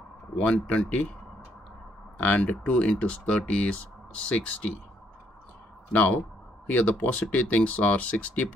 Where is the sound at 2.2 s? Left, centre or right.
Left.